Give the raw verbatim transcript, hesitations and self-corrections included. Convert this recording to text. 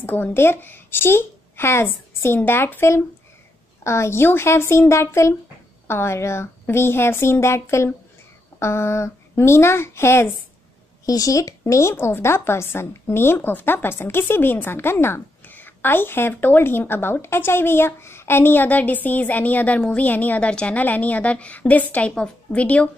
Gone there. She has seen that film. You have seen that film और we have seen that film. Meena has, he, she, it, name of the person, name of the person, किसी भी इंसान का नाम। I have told him about H I V या any other disease, any other movie, any other channel, any other this type of video.